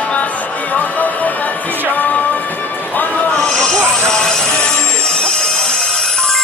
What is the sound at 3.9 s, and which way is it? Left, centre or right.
Train, centre.